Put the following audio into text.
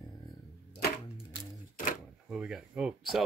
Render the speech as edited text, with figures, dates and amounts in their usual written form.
And that one and that one. What we got? Oh,